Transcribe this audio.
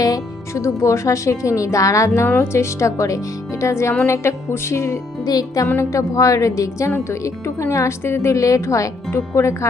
শুধু বসা শেখেনি, দাঁড়ানোরও চেষ্টা করে। এটা যেমন একটা খুশির দিক, তেমন একটা ভয়েরও দিক, জানো তো। একটুখানি আসতে যদি লেট হয়, টুক করে।